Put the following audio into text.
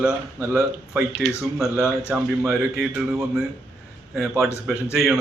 നല്ല ഫൈറ്റേഴ്സും നല്ല ചാമ്പ്യന്മാരും ഒക്കെ ആയിട്ടാണ് വന്ന് പാർട്ടിസിപ്പേഷൻ ചെയ്യണത്.